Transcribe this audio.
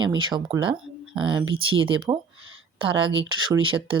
আমি সবগুলা বিছিয়ে দেব। তার আগে একটু সরিষার তেল।